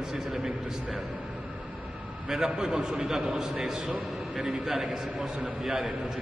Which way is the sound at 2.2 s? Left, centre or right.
Centre.